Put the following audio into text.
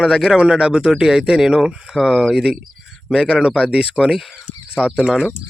మన దగ్గర ఉన్న డబ్బుతోటి అయితే నేను ఇది మేకలను 10 తీసుకొని సాకుతున్నాను.